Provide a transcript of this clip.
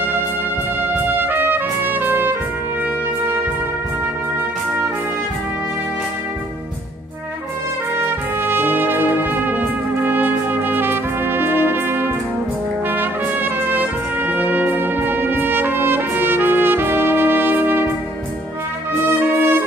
(no speech)